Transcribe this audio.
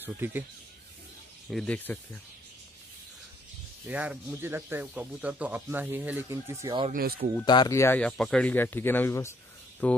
ठीक है, ये देख सकते हैं यार। मुझे लगता है वो कबूतर तो अपना ही है, लेकिन किसी और ने उसको उतार लिया या पकड़ लिया, ठीक है ना व्यूअर्स। तो।